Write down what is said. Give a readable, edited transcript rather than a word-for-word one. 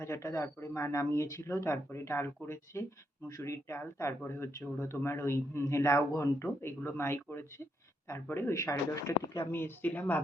ভাজাটা তারপরে মা নামিয়েছিল, তারপরে ডাল করেছে, মুসুরির ডাল, তারপরে হচ্ছে হলো তোমার ওই লাউ ঘন্ট, এগুলো মাই করেছে। তারপরে ওই 10:30টার দিকে আমি এসেছিলাম।